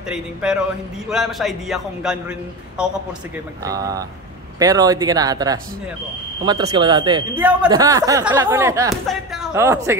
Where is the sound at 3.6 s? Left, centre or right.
Centre.